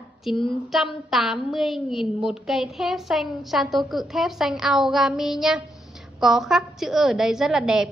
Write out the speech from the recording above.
980.000 một cây thép xanh Santoku thép xanh Aogami nha. Có khắc chữ ở đây rất là đẹp.